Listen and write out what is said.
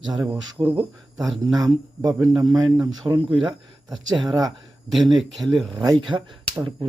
যারে বশ করব তার নাম, বাপের নাম, মায়ের নাম স্মরণ কইরা তার চেহারা ধ্যানে খেলে রাইখা তারপর।